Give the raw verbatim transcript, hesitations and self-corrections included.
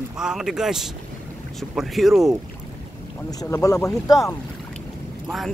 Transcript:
Banget nih guys. Superhero. Manusia laba-laba hitam. Mantap.